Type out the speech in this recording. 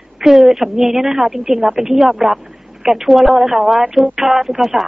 คือสำเนียงเนี่ยนะคะ จริงๆแล้วเป็นที่ยอมรับกันทั่วโลกนะคะว่าทุกชาติทุกภาษา